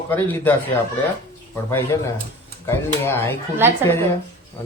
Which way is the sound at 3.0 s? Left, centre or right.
Centre.